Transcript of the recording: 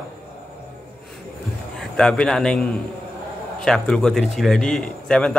Tapi nak ning Syekh Abdul Qadir Jilani, sampean.